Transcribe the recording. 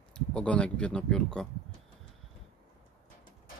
Ogonek w jedno piórko.